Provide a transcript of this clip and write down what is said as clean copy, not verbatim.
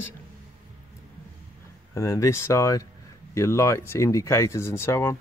And then this side, your lights, indicators and so on.